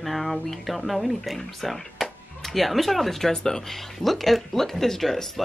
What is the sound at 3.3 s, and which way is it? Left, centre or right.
Speech, left.